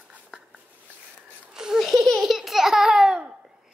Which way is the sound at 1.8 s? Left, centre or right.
Centre.